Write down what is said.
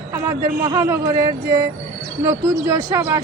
আমাদের মহানগরের যে নতুন জজ সাহেব।